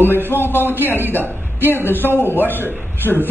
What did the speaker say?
我们双方建立的电子商务模式是。